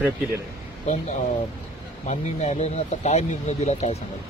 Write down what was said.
Trap केलेलं आहे. पण माननीय न्यायालयाने आता काय निर्णय दिला, काय सांगाल?